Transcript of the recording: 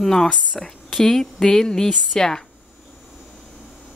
Nossa, que delícia!